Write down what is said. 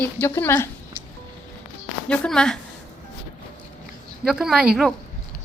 อีกยกขึ้นมา ยกขึ้นมา ยกขึ้นมาอีกลูก